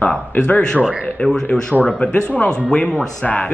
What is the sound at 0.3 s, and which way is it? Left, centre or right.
Speech, left.